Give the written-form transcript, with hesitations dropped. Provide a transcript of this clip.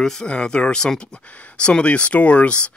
There are some of these stores.